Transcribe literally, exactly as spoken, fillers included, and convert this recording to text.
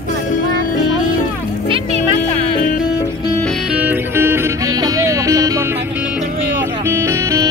Sini makan. Tapi wong telepon masuk teri orang.